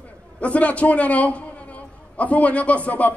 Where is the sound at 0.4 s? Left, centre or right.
Left.